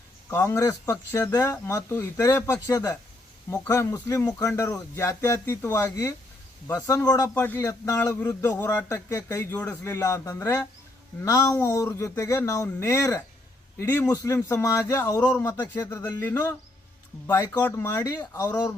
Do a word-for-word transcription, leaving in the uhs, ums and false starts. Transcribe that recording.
ಕಾಂಗ್ರೆಸ್ ಪಕ್ಷದ ಮತ್ತು ಇತರೆ ಪಕ್ಷದ ಮುಖ ಮುಸ್ಲಿಂ ಮುಖಂಡರು ಜಾತ್ಯತೀತವಾಗಿ ಬಸನಗೌಡ ಪಾಟೀಲ್ ಯತ್ನಾಳ್ ವಿರುದ್ಧ ಹೋರಾಟಕ್ಕೆ ಕೈ ಜೋಡಿಸಲಿಲ್ಲ ಅಂತಂದರೆ, ನಾವು ಅವ್ರ ಜೊತೆಗೆ ನಾವು ನೇರ ಇಡೀ ಮುಸ್ಲಿಂ ಸಮಾಜ ಅವ್ರವ್ರ ಮತಕ್ಷೇತ್ರದಲ್ಲಿನೂ ಬಾಯ್ಕಾಟ್ ಮಾಡಿ ಅವ್ರವ್ರ.